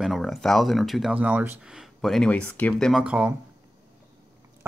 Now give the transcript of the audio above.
Spend over $1,000 or $2,000. But anyways, give them a call.